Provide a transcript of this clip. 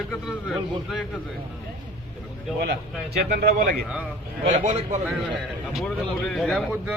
एकत्रच आहे, मुद्दा एकच आहे. बोला चेतनराव, बोला की. बोला, बोला. नाही, नाही. या मुद्द्यावर.